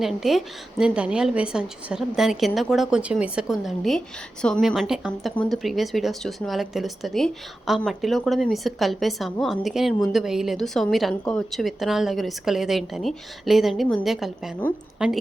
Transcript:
అంటే నేను ధనియాలు వేసాను చూసారా, దాని కింద కూడా కొంచెం ఇసుక ఉందండి. సో మేము అంటే అంతకుముందు ప్రీవియస్ వీడియోస్ చూసిన వాళ్ళకి తెలుస్తుంది, ఆ మట్టిలో కూడా మేము ఇసుక కలిపేసాము, అందుకే నేను ముందు వేయలేదు. సో మీరు అనుకోవచ్చు విత్తనాల దగ్గర ఇసుక లేదేంటని, లేదండి ముందే కలిపాను. అండ్.